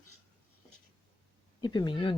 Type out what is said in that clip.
İpimin yönünü